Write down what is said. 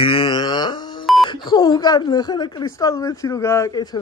ხო უკან ნახე რა კრისტალ მეთი რო გააკეთე.